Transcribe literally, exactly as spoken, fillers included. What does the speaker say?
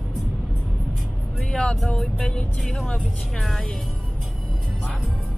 វាអត់ដូចពេលយើងជិះមកពីឆ្ងាយឯង។ បាទ។